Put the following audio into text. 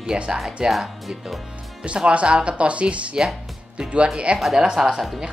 Biasa aja gitu. Terus kalau soal ketosis ya, tujuan IF adalah salah satunya.